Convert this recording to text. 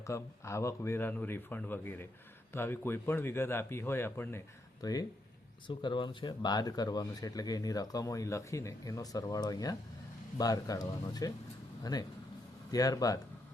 રકમ, આવકવેરાનું રિફંડ વગેરે. તો આવી કોઈ પણ વિગત આપી હોય આપણને તો એ શું કરવાનું છે? બાદ કરવાનું છે. એટલે કે એની રકમો અહીં લખીને એનો સરવાળો અહીંયા બહાર કાઢવાનો છે. અને ત્યારબાદ